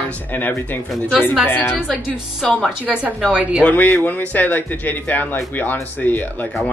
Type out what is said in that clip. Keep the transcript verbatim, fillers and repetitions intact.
And everything from the Those J D fam. Messages like do so much. You guys have no idea. When we when we say like the J D fam, like we honestly like I want.